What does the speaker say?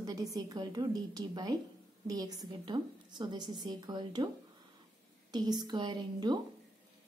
That is equal to dt by dx കിട്ടും. So this is equal to t square into